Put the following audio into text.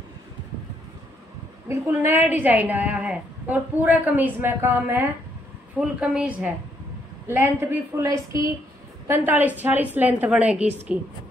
बिल्कुल नया डिजाइन आया है और पूरा कमीज में काम है, फुल कमीज है, लेंथ भी फुल है इसकी, 45-46 लेंथ बनेगी इसकी।